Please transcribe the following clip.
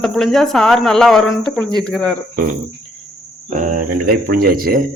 புளிஞ்சா சாறு நல்லா வரும்ன்ட்டு புளிஞ்சிட்டு இருக்கிறாரு. 2 காய் புளிஞ்சாச்சு.